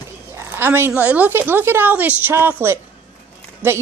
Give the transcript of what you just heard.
I mean, look at all this chocolate that